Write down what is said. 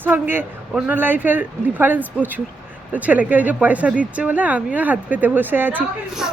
সঙ্গে অন্য লাইফের ডিফারেন্স প্রচুর। তো ছেলেকে ওই যে পয়সা দিচ্ছে বলে আমিও হাত পেতে বসে আছি।